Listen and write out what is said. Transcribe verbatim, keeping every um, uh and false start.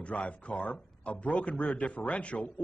Drive car, a broken rear differential,